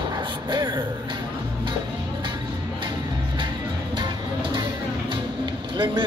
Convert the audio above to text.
Spare. Let me.